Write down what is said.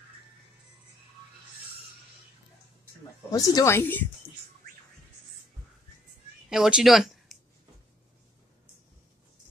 What's he doing? Hey, what you doing?